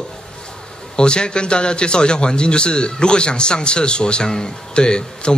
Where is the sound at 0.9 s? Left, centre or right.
Left.